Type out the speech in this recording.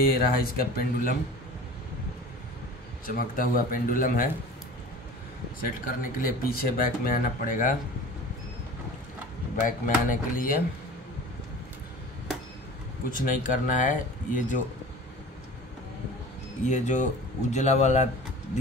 ये रहा इसका पेंडुलम, चमकता हुआ पेंडुलम है। सेट करने के लिए पीछे बैक में आना पड़ेगा। बैक में आने के लिए कुछ नहीं करना है। ये जो उजला वाला।